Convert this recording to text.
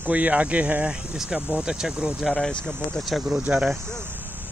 कोई आगे है, इसका बहुत अच्छा ग्रोथ जा रहा है, इसका बहुत अच्छा ग्रोथ जा रहा है।